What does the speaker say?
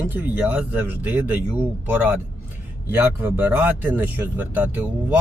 Я завжди даю поради, як вибирати, на що звертати увагу.